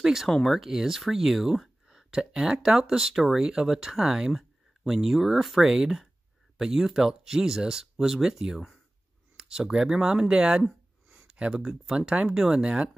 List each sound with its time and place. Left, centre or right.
0.0 s speech: centre
0.3 s speech: centre
0.6 s speech: centre
10.6 s a sound: centre
11.3 s speech: centre